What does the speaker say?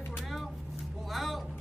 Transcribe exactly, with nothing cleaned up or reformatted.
Now, pull out.